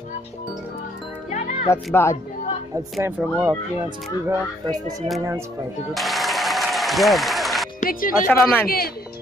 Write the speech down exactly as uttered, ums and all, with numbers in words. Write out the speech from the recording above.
That's bad. Abstain from all appearance of evil. First Thessalonians five. Good. Picture Unsa pa man?